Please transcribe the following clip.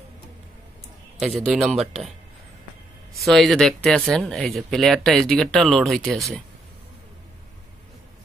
এই যে 2 নম্বরটা। সো এই যে দেখতে আছেন, এই যে প্লেয়ারটা এসডি কার্ডটা লোড হইতে আছে।